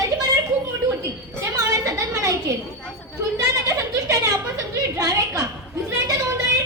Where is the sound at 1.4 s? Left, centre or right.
Right.